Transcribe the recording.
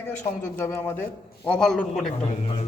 সংযোগ যাবে আমাদের ওভারলোড প্রোটেক্টরে।